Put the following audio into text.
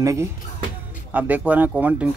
की। आप देख पा रहे हैं कॉमन।